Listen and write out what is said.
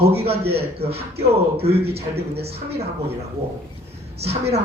거기가 이제 그 학교 교육이 잘 되고 있는데 3일 학원이라고. 3일.